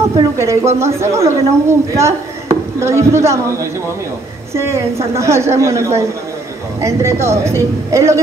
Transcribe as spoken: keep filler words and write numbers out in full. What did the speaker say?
Peluqueros y cuando hacemos lo que nos gusta, lo disfrutamos. Nos hicimos amigos. Sí, en Santa Fe, en Buenos Aires. Entre todos, sí. Es lo que